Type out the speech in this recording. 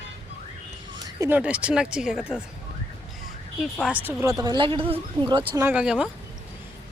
ಇದು ನೋಡ್ರಿ, ಎಷ್ಟು ಚೆನ್ನಾಗಿ ಚಿಗಿಯಾಗತ್ತದ. Full fast growth ಅವ. ಎಲ್ಲ ಗಿಡದ ಗ್ರೋತ್ ಚೆನ್ನಾಗಿ ಆಗ್ಯಾವ.